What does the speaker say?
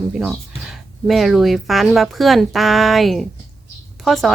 พี่น้อง แม่ลุยฝันว่าเพื่อนตายพศ.